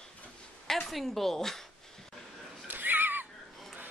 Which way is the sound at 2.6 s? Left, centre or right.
Right.